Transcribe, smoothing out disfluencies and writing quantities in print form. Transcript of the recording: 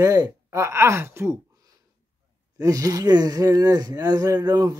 Ah, tu.